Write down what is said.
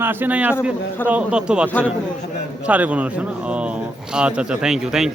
আসে নাই আজকে, তথ্য পাচ্ছি না। 1550 না? ও আচ্ছা আচ্ছা, thank you, thank.